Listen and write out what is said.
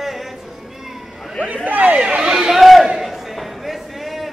What he say? What he say? He said, listen.